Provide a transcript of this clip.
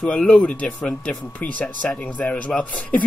To a load of different preset settings there as well. If